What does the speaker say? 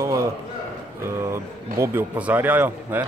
Bobi opozarjajo, ne.